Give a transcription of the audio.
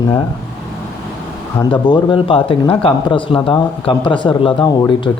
அந்த போர்வெல் பார்த்தீங்கன்னா கம்ப்ரஸரில் தான் ஓடிட்டுருக்கு.